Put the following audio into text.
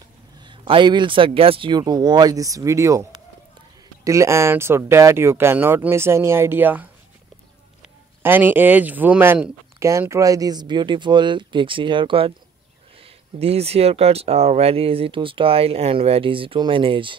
I will suggest you to watch this video till end so that you cannot miss any idea. Any age woman can try this beautiful pixie haircut. These haircuts are very easy to style and very easy to manage.